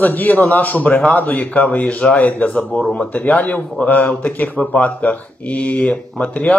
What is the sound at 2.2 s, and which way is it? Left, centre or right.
Speech, left.